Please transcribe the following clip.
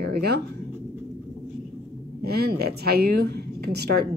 Here we go. And that's how you can start